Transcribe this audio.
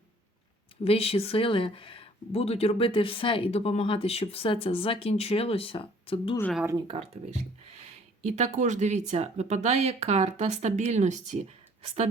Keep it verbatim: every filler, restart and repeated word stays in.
Вищі сили будуть робити все і допомагати, щоб все це закінчилося. Це дуже гарні карти вийшли. І також, дивіться, випадає карта стабільності.